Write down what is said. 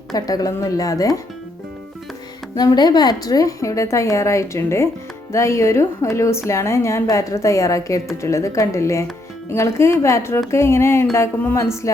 കട്ടകളൊന്നുമില്ലാതെ. നമ്മുടെ ബാറ്റർ ഇവിടെ തയ്യാറായിട്ടുണ്ട്. ഇതാ ഈ ഒരു ലൂസിലാണ് ഞാൻ ബാറ്റർ തയ്യാറാക്കി എടുത്തിട്ടുള്ളത്. കണ്ടില്ലേ? നിങ്ങൾക്ക് ബാറ്ററൊക്കെ ഇങ്ങനെ ഉണ്ടാക്കുമ്പോൾ.